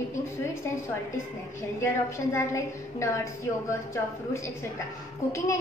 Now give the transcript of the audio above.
Eating sweets and salty snacks. Healthier options are like nuts, yogurt, chopped fruits, etc. Cooking and